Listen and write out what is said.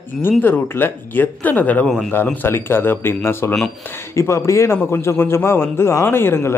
இந்த ரூட்டில் எத்தனை தடவை வந்தாலும் சலிக்காது அப்படின்னு தான் சொல்லணும். இப்போ அப்படியே நம்ம கொஞ்சம் கொஞ்சமாக வந்து ஆனையிறங்கல்.